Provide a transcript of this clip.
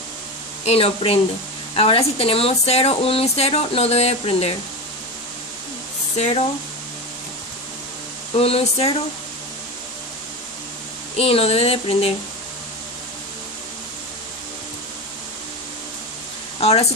Y no prende. Ahora si tenemos 0, 1 y 0, no debe de prender. 0, 1 y 0 y no debe de prender. Ahora si